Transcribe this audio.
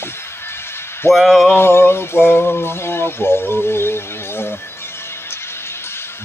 Whoa, whoa, whoa.